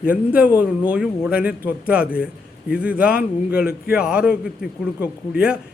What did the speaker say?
எந்த ஒரு நோயும் உடனே தொத்தாது. இதுதான் உங்களுக்கு ஆரோக்கியத்தை கொடுக்கக்கூடிய.